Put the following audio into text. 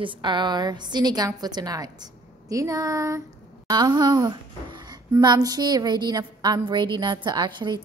This is our sinigang for tonight. Dinner. Oh, Mamshie, ready now. I'm ready now to actually